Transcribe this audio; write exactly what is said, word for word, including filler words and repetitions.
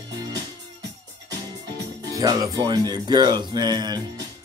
California girls, man.